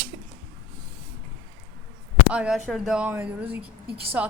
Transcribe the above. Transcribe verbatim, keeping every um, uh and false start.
Arkadaşlar, devam ediyoruz. iki saat.